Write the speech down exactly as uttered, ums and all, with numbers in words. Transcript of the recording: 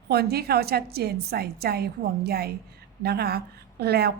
คนที่เขาชัดเจนใส่ใจห่วงใยนะคะ แล้ว